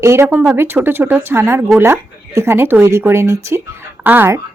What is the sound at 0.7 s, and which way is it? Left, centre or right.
Speech, right.